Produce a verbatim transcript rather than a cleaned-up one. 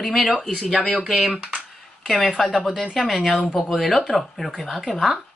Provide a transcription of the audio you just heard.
Primero, y si ya veo que, que me falta potencia, me añado un poco del otro. Pero que va, que va.